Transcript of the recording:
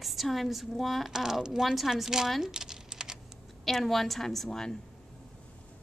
Times 1, 1 times 1, and 1 times 1.